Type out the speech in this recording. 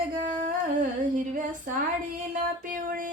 ग, हिरव्या साडीला पिवळी.